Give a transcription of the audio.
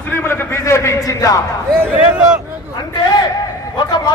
ముస్లింలకు బీజేపీ ఇచ్చిందా? అంటే ఒక.